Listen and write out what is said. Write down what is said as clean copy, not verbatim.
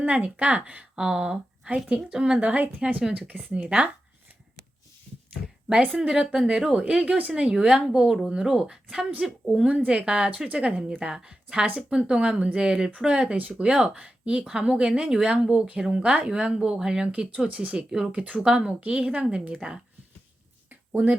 끝나니까 화이팅! 좀만 더 화이팅 하시면 좋겠습니다. 말씀드렸던 대로 1교시는 요양보호론으로 35문제가 출제가 됩니다. 40분 동안 문제를 풀어야 되시고요. 이 과목에는 요양보호 개론과 요양보호 관련 기초 지식 이렇게 두 과목이 해당됩니다. 오늘.